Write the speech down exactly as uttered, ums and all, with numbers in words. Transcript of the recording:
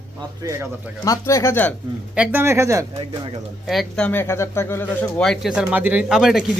মাত্র এক হাজার টাকা। মাত্র এক হাজার? হুম। একদম এক হাজার? একদম এক হাজার। একদম এক হাজার টাকা হলে দর্শক হোয়াইট রেসার মাদিরা। আবার এটা কি?